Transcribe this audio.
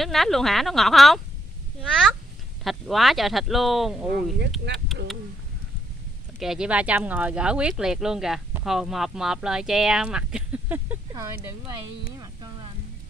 Nước nách luôn hả? Nó ngọt không? Ngọt. Thịt quá trời thịt luôn. Ui. Nhức nách luôn. Kìa chị 300 ngồi gỡ quyết liệt luôn kìa. Hồi mọp mọp lời che mặt. Thôi đừng quay với mặt con lên.